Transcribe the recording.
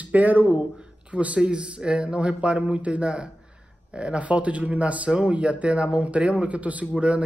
Espero que vocês não reparem muito aí na falta de iluminação e até na mão trêmula que eu estou segurando.